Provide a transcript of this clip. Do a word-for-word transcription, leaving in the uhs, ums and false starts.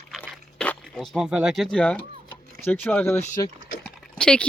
Osman felaket ya. Çek şu arkadaşı çek. Çek.